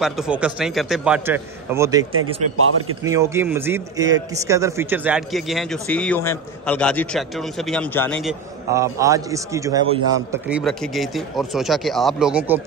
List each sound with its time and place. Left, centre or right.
0.0 s a man's voice: centre
2.5 s a man's voice: right
3.0 s a man's voice: centre